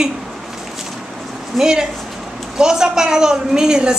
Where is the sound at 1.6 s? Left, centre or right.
Centre.